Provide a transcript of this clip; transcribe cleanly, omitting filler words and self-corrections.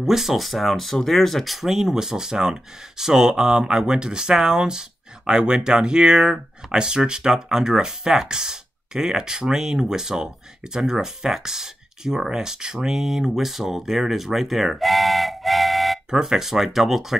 Whistle sound. So there's a train whistle sound. So I went to the sounds. I went down here. I searched up under effects. Okay, a train whistle. It's under effects. QRS, train whistle. There it is right there. Perfect. So I double click.